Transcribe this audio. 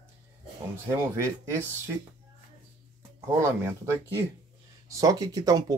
Vamos remover este rolamento daqui. Só que aqui tá um pouco.